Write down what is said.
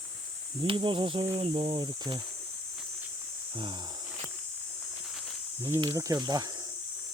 능이버섯은 뭐 이렇게 능이는 이렇게 막.